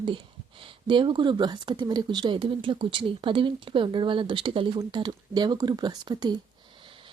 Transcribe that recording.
దేవగురు బృహస్పతి మరియు కుజుడు 5 ఇంట్లో కూర్చుని 10 ఇంట్లపై ఉండడం వల్ల దృష్టి కలిగి ఉంటారు. దేవగురు బృహస్పతి.